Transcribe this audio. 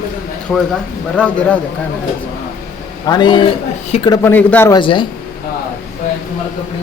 होय का? बरं, राहू दे, राहू दे, काय नाही. आणि इकडं पण एक दरवाजा आहे. हा, तुम्हाला कपडे.